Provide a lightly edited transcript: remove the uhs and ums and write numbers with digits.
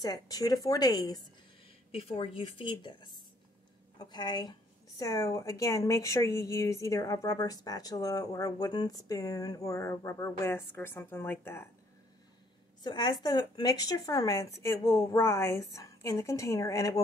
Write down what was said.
Sit 2 to 4 days before you feed this, okay? So again, make sure you use either a rubber spatula or a wooden spoon or a rubber whisk or something like that. So as the mixture ferments, it will rise in the container and it will